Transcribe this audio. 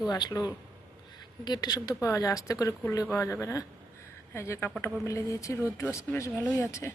আসলো গেটের শব্দ পাওয়া যায়, আস্তে করে খুললে পাওয়া যাবে না। এই যে কাপড় টাপড় মেলে দিয়েছি, রোদ্রু আজকে বেশ ভালোই আছে।